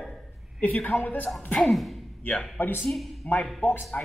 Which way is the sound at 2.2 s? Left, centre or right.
Left.